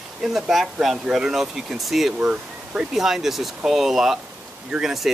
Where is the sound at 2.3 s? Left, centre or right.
Centre.